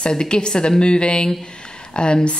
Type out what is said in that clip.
So the gifts are the moving.